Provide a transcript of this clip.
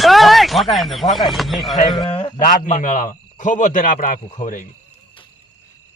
ભોકાય ને ભોકાય નહીં ખાય, દાંત નહીં મેળાવે. ખોબો ધર આપણે આખું ખવડાવી.